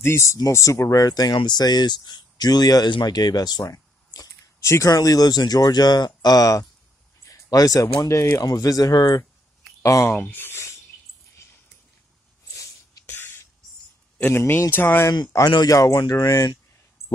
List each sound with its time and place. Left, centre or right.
0.0 s speech: left
1.3 s speech: left
2.9 s a sound: left
4.6 s speech: left
4.9 s speech: left
7.2 s a sound: left
8.0 s speech: left
8.4 s speech: left
9.8 s speech: left
10.2 s speech: left
13.0 s a sound: left
14.2 s a man's voice: left
15.3 s speech: left